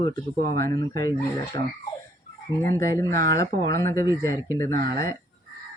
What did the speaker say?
വീട്ടിലേക്ക് പോകാനൊന്നും കഴിഞ്ഞില്ല കേട്ടോ. ഇനി എന്തായാലും നാളെ പോകണം എന്നൊക്കെ വിചാരിക്കുന്നുണ്ട്. നാളെ.